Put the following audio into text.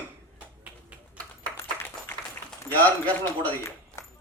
யாரும் வேஷம்லாம் போடாதீங்க.